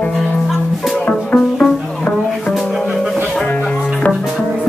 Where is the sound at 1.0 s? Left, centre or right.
Left.